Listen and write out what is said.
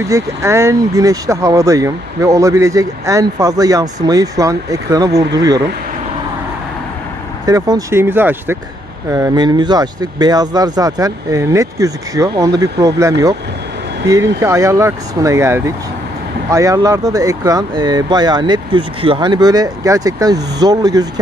Olabilecek en güneşli havadayım ve olabilecek en fazla yansımayı şu an ekrana vurduruyorum. Telefon şeyimizi açtık. Menümüzü açtık. Beyazlar zaten net gözüküyor. Onda bir problem yok. Diyelim ki ayarlar kısmına geldik. Ayarlarda da ekran bayağı net gözüküyor. Hani böyle gerçekten zorlu gözüken.